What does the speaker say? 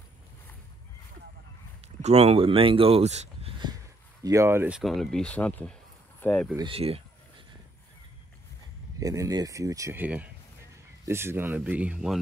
Growing with Mangoes yard is going to be something fabulous here in the near future here. This is going to be one.